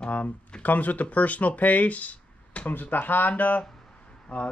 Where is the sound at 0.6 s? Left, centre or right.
Left.